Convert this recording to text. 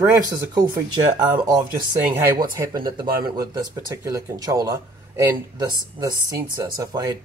Graphs is a cool feature of just seeing, hey, what's happened at the moment with this particular controller and this sensor. So if I had